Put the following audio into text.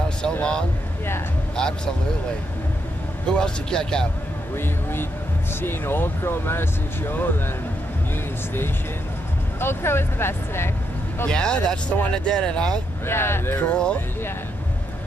So long. Yeah. Absolutely. Who else did you check out? We seen Old Crow Medicine Show, then Union Station. Old Crow is the best today. Old Crow Yeah, that's the one that did it, huh? Yeah. They were Cool. amazing. Yeah.